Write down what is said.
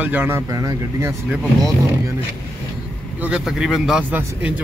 جانا پینا، گڈیاں سلپ بہت ہوندیاں نیں، کیونکہ تقریباً 10-10 انچ۔